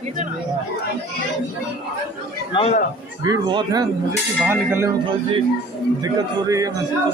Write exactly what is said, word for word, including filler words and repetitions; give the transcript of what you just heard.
भीड़ बहुत है, मुझे भी बाहर निकलने में थोड़ी सी दिक्कत हो रही है। मैं।